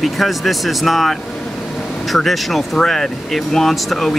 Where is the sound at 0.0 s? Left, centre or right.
Centre.